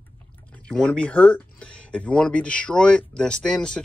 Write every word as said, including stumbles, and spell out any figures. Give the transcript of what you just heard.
If you wanna be hurt, if you wanna be destroyed, then stay in the situation.